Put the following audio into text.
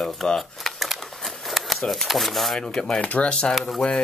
Instead of 29, we'll get my address out of the way.